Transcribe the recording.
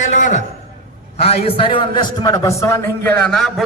ಎಲ್ಲಿ ಹೋದ? ಈ ಸಾರಿ ಒಂದ್ ಲಿಸ್ಟ್ ಮಾಡ. ಬಸವಣ್ಣ ಹಿಂಗ ಹೇಳ್ಯಾನ.